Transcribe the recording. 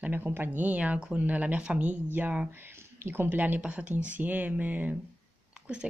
la mia compagnia, con la mia famiglia, i compleanni passati insieme, queste.